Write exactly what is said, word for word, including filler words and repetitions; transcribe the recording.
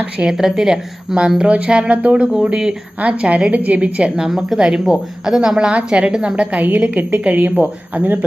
ക്ഷേത്രത്തിൽ മന്ത്രോച്ചാരണത്തോടു കൂടി ആ ചരട് ജപിച്ച് നമുക്ക് തരുമ്പോൾ, അത് നമ്മൾ ആ ചരട് നമ്മുടെ കയ്യിൽ കെട്ടിക്കഴിയുമ്പോൾ അതിന്.